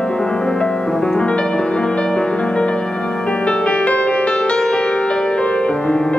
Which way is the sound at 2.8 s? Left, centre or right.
Left.